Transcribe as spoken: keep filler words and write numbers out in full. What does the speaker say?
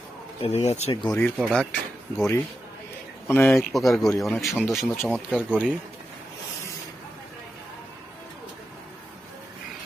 এদিকে আছে ঘড়ির প্রোডাক্ট, ঘড়ি, অনেক প্রকার ঘড়ি, অনেক সুন্দর সুন্দর চমৎকার ঘড়ি।